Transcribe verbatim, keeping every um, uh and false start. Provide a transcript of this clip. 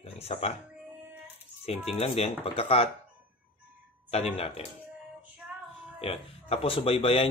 Ng isa pa. Same thing lang din. Pagka-cut, tanim natin. Ayan. Tapos, subaybayan.